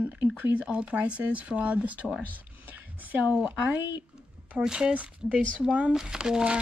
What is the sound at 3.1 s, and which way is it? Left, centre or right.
Speech, right.